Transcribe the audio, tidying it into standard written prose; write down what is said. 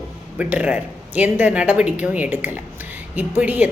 விட்டுறார், எந்த நடவடிக்கையும் எடுக்கலை. இப்படி.